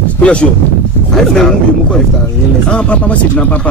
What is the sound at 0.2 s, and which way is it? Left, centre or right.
Speech, centre.